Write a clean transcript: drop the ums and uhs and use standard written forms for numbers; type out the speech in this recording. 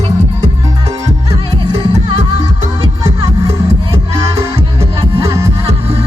ให้ฉันบ้าง